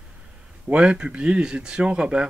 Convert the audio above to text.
Ouais, publié les éditions Robert.